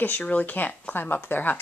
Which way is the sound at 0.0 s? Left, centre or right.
Left.